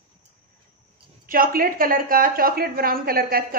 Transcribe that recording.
Chocolate colour का, chocolate brown colour का इसका।